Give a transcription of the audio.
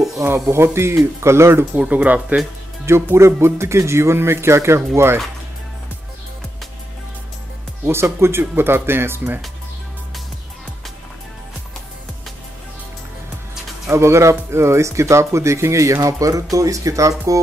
बहुत ही coloured photograph थे जो पूरे बुद्ध के जीवन में क्या क्या हुआ है वो सब कुछ बताते हैं इसमें। अब अगर आप इस किताब को देखेंगे यहाँ पर, तो इस किताब को